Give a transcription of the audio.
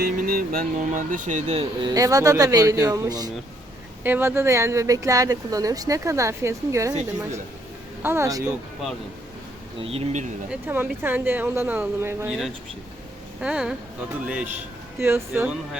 Deneyimini ben normalde şeyde spor Eva'da da yaparken veriliyormuş. kullanıyorum. Eva'da da yani bebekler de kullanıyormuş. Ne kadar fiyatını göremedim aşkım. 8 lira. Ha, Al aşkım. yok pardon. 21 lira. Tamam, bir tane de ondan alalım Eva'ya. İğrenç bir şey. Ha, Tadı leş. diyorsun. Eva'nın.